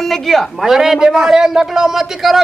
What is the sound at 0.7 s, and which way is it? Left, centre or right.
Speech, centre.